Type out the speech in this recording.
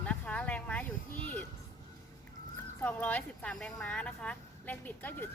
นะคะ แรงม้าอยู่ที่ 213 แรงม้านะคะ แรงบิดก็อยู่